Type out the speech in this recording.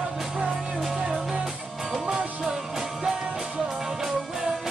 The brand new day this emotion keeps getting stronger. When